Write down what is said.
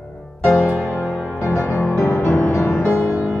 (no speech)